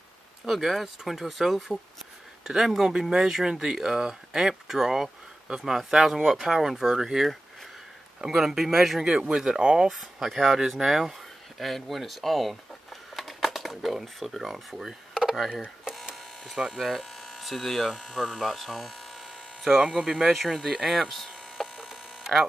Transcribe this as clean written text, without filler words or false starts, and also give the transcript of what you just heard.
Hello guys, 2012 Solarful. Today I'm going to be measuring the amp draw of my 1000 watt power inverter here. I'm going to be measuring it with it off, like how it is now, and when it's on. I'll go and flip it on for you right here, just like that. See the inverter lights on. So I'm going to be measuring the amps out.